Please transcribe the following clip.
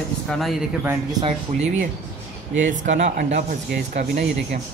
इसका ना ये देखें वेंट की साइड खुली हुई है, ये इसका ना अंडा फंस गया इसका भी ना, ये देखें।